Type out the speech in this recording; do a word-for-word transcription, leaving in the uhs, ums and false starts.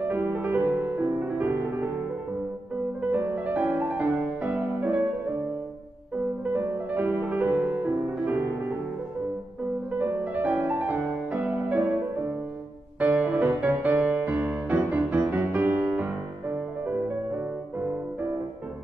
(no speech)